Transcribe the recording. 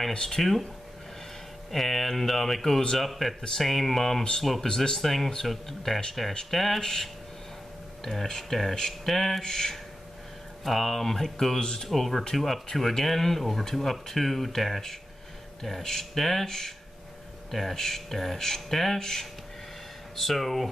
Minus 2, and it goes up at the same slope as this thing, so dash, dash, dash, dash, dash, dash. It goes over to up 2 again, over to up 2, dash, dash, dash, dash, dash, dash. So